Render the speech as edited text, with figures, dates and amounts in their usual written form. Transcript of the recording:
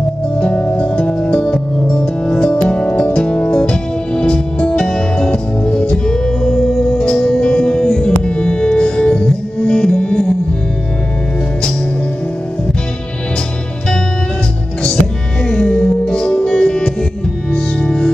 Do you remember me? 'Cause there's a piece.